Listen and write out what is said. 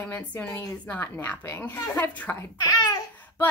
Soon and he's not napping. I've tried. But